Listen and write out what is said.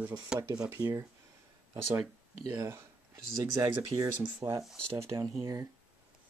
Reflective up here. So yeah, just zigzags up here, some flat stuff down here.